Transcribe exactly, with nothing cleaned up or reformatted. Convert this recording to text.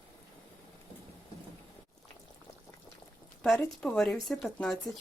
Перець поварився п'ятнадцять.